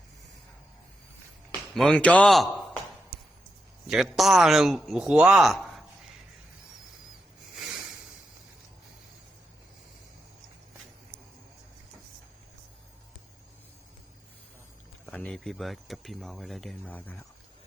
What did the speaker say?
มึงจอ อย่าต้านะบุคัว ตอนนี้พี่เบิร์ดกับพี่เมาก็ได้เดินมากันแล้ว